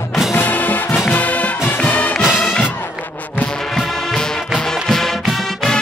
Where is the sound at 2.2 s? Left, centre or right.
Centre.